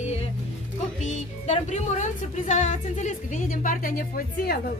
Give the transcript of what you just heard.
Copii, dar în primul rând surpriza ați înțeles că vine din partea nepoțelului.